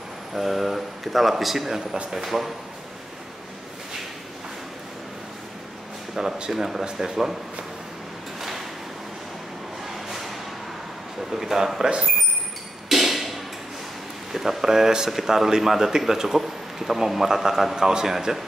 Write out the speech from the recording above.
Kita lapisin dengan kertas teflon. Kita lapisin dengan kertas teflon. Setelah itu kita press. Kita press sekitar 5 detik udah cukup. Kita mau meratakan kaosnya aja.